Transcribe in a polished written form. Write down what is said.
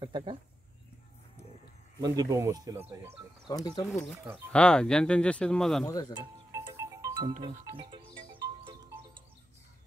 करता का? मंदिर भाऊ मोजतील आता हे. काउंटिंग चालू करू का? हा, ज्यांच्या त्यांच्या मोजा ना. मोजायचं का? कोणतं वाजता?